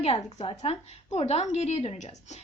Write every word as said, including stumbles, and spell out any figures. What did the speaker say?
Geldik zaten. Buradan geriye döneceğiz.